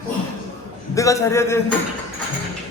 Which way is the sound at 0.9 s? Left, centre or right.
Centre.